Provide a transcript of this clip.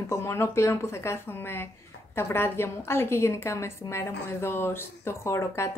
Ανυπομονώ πλέον που θα κάθομαι τα βράδια μου, αλλά και γενικά μες στη μέρα μου εδώ στο χώρο κάτω.